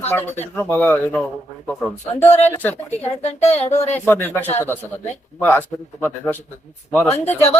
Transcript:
ಮಾಡ್ಬಿಟ್ಟಿದ್ರು ಮಗ ಏನೋ ಉಳ್ಕೊಂಡ್ರು ಸರ್. 1:30 2 ಗಂಟೆ, 2:30. ತುಂಬಾ ನಿರ್ಲಕ್ಷ್ಯತನ ಸರ್ ಅಲ್ಲಿ. ತುಂಬಾ ಆಸ್ಪತ್ರೆ ತುಂಬಾ ನಿರ್ಲಕ್ಷ್ಯತನ ಸುಮಾರು. ಒಂದು ಜವಾಬ್.